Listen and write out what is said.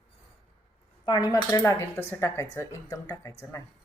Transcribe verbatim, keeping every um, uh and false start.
पाणी मात्र लागेल तसं टाकायचं, एकदम टाकायचं नाही.